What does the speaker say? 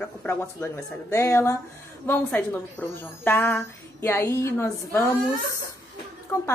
Pra comprar algumas coisas do aniversário dela. Vamos sair de novo para um jantar. E aí nós vamos contar.